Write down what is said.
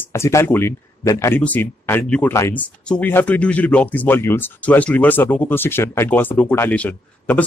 acetylcholine, then adenosine and leukotrienes. So we have to individually block these molecules so as to reverse the bronchoconstriction and cause the bronchodilation. Number